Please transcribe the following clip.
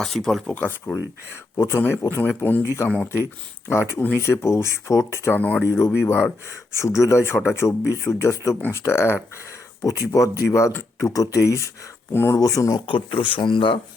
রাশিফল প্রকাশ করি। প্রথমে পঞ্জিকা মতে আজ 19শে পৌষ 4th জানুয়ারি রবিবার, সূর্যোদয় 6টা 24, সূর্যাস্ত 5টা 1, প্রতিপদ দিবা 2টো 23, পুনর্বসু নক্ষত্র সন্ধ্যা।